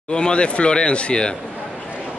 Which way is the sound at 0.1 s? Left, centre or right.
Left.